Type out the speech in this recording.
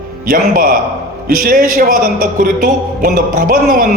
ಎಂಬ ವಿಶೇಷವಾದಂಥ ಕುರಿತು ಒಂದು ಪ್ರಬಂಧವನ್ನು.